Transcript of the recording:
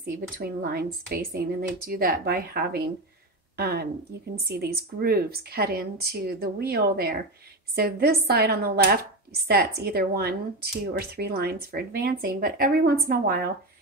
Between line spacing, and they do that by having, you can see these grooves cut into the wheel there. So this side on the left sets either 1, 2, or 3 lines for advancing, but every once in a while